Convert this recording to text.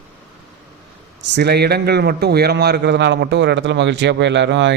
சில இடங்கள் மட்டும் உயரமாக இருக்கிறதுனால மட்டும் ஒரு இடத்துல மகிழ்ச்சியாக போய் எல்லோரும்.